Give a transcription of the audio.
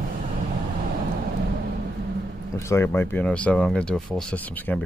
Looks like it might be an 07. I'm going to do a full system scan.